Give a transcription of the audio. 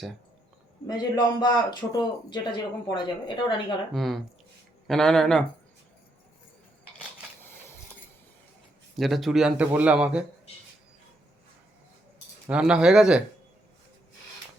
মানে যে লম্বা ছোট যেটা যেরকম পরা যাবে, এটাও রানী কালার। হুম, না না না, যেটা চুড়ি আনতে বললে আমাকে। রান্না হয়ে গেছে?